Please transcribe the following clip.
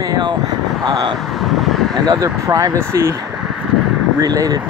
Email and other privacy related